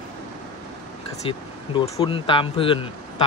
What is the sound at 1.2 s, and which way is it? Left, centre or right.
Speech, centre.